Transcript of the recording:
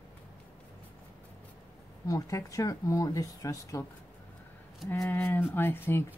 More texture, more distressed look. And I think